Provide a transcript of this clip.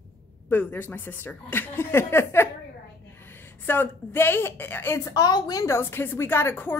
Boo, there's my sister. So it's all windows because we got a corner.